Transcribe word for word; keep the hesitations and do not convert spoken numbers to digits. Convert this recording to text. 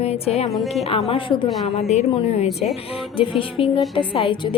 হয়েছে, এমনকি আমার শুধু না, আমাদের মনে হয়েছে যে ফিশ ফিঙ্গারটার সাইজ যদি।